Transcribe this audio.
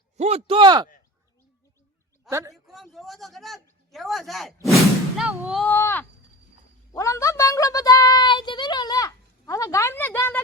હું તો તીખો આમ જોવો તો ખરા, કેવો છે? લે ઓ, ઓલામ તો બંગલો બધાય તે લે. હવે ગામને ધ્યાન.